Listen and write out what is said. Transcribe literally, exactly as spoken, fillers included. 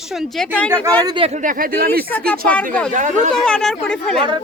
যেটাই নেবেন তিনটা কালারই দেখে দেখাই দিলাম, তিরিশ টাকা পার স্ক্রিনশট দিবেন। যারা গজ, দ্রুত অর্ডার করে ফেলেন।